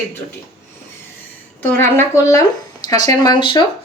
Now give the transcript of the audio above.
রুটি। তো রান্না করলাম হাঁসের মাংস।